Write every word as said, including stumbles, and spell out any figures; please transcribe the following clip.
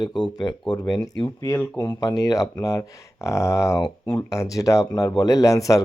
করবেন ইউপিএল কোম্পানির আপনার যেটা আপনার বলে ল্যান্সার।